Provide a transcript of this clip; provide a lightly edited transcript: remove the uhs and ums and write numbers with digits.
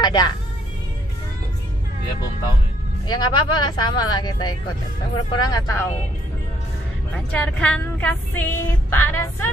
Ada. Dia belum tahu nih. Ya nggak apa-apa lah, sama lah kita ikut. Pura-pura nggak tahu. Pancarkan kasih pada.